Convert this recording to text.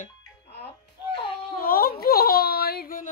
아파. 아파. 아이고.